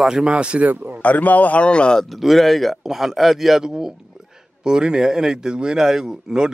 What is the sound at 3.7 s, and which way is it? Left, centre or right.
Speech, centre.